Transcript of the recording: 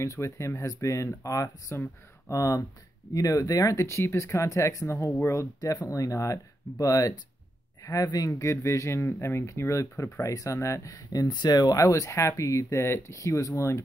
With him has been awesome. You know, they aren't the cheapest contacts in the whole world, definitely not, but having good vision, I mean, can you really put a price on that? And so I was happy that he was willing to